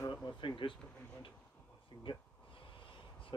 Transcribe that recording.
Hurt my fingers, but never mind, my finger. So.